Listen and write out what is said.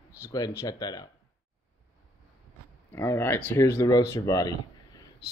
Just go ahead and check that out. All right, so here's the roaster body.